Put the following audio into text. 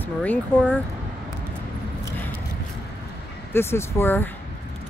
Marine Corps. This is for